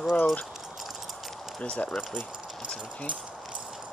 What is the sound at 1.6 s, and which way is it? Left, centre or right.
Speech, left.